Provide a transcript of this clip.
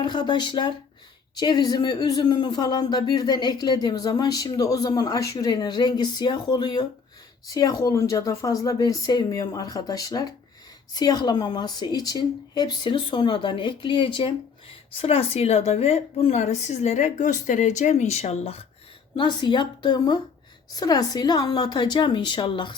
Arkadaşlar, cevizimi, üzümümü falan da birden eklediğim zaman şimdi o zaman aşurenin rengi siyah oluyor. Siyah olunca da fazla ben sevmiyorum arkadaşlar. Siyahlamaması için hepsini sonradan ekleyeceğim. Sırasıyla da ve bunları sizlere göstereceğim inşallah. Nasıl yaptığımı sırasıyla anlatacağım inşallah.